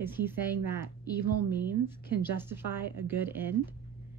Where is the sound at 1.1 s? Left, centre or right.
Left.